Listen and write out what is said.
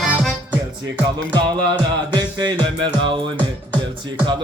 Gel çıkalım dağlara, dert eyleme rauni. Gel çıkalım.